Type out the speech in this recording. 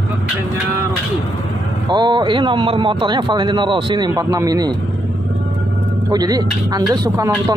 Fannya Rossi. Oh, ini nomor motornya Valentino Rossi nih, 46 ini. Oh, jadi Anda suka nonton